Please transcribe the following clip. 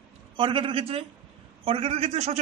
Or গেটের ক্ষেত্রে। Or গেটের ক্ষেত্রে।